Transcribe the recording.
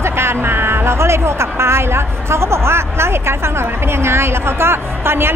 จัดการมาเราก็เลยโทรกลับไปแล้วเขาก็บอกว่าเล่าเหตุการณ์ฟังหน่อยว่าเป็นยังไงแล้วเขาก็ตอนนี้